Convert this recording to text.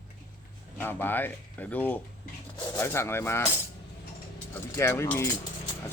บายไหนดู บายสั่งอะไรมา ผัดพริกแกงไม่มี